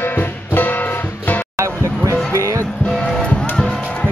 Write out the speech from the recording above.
With a great beard.